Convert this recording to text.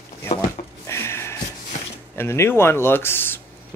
And the new one looks